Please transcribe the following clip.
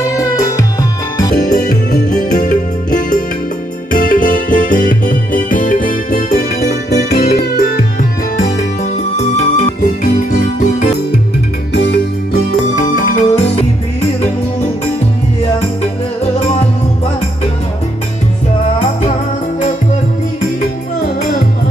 Bibirmu yang terlalu basah saat seperti.